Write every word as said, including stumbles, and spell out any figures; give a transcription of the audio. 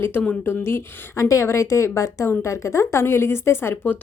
ఫలితం ఉంటుంది. అంటే ఎవరైతే భర్త ఉంటారు కదా, తను వెలిగిస్తే సరిపోతుంది.